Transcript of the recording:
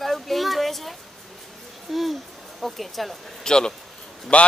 વાળું પ્લેન જોઈએ છે? ઓકે, ચલો. ચલો, બાય.